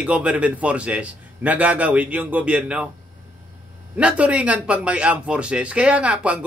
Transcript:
Government forces na gagawin yung gobyerno. Naturingan pang may armed forces, kaya nga po ang